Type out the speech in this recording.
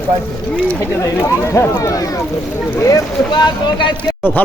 ভালো।